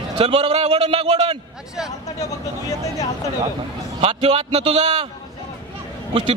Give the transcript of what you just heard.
चल बरोबर आहे, वडून लाग, वडून. हात ठेव आत ना तुझा. कुस्ती.